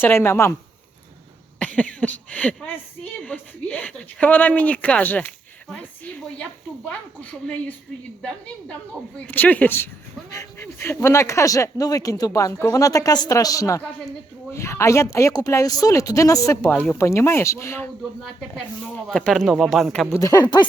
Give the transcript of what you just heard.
Время, мам. Спасибо, Світочка. Вона мені каже, Спасибо, я б ту банку, що в неї стоїть, давним-давно викинула. Чуєш? Вона мені всі Вона каже: "Ну викинь ту банку, вона така страшна". Вона каже: "Не тронь". А я купляю солі, туди насипаю, понімаєш? Вона удобна, а тепер нова. Тепер нова банка буде.